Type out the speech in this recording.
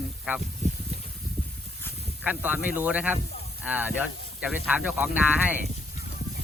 ครับ ขั้นตอนไม่รู้นะครับ เดี๋ยวจะไปถามเจ้าของนาให้